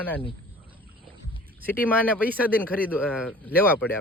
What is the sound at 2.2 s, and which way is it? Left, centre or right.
Speech, centre.